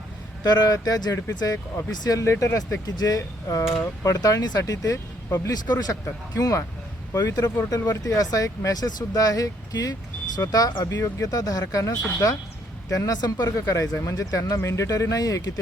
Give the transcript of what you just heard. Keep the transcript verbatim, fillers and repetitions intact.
तर त्या झेडपीचं एक ऑफिशियल लेटर असते की जे अ, पडताळणीसाठी ते पब्लिश करू शकतात किंवा पवित्र पोर्टलवरती असा एक मॅसेजसुद्धा आहे की स्वतः अभियोग्यता धारकानं सुद्धा त्यांना संपर्क करायचा आहे. म्हणजे त्यांना मेंडेटरी नाही आहे की ते.